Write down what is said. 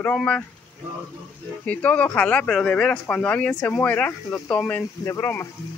Broma y todo, ojalá, pero de veras, cuando alguien se muera, lo tomen de broma.